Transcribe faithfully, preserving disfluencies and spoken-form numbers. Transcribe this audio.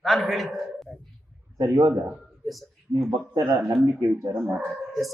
ನಾನು ಹೇಳಿದ್ದೆ. ಸರ್, ಇವಾಗ Yes, sir. ನೀವು ಭಕ್ತರ ನಂಬಿಕೆ ವಿಚಾರ ಮಾತಾಡಿ. Yes.